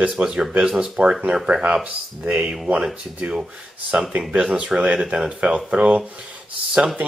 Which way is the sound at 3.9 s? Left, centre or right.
Right.